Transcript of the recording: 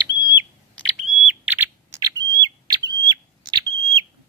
(no speech)